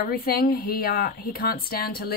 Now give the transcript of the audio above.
Everything. He can't stand to live.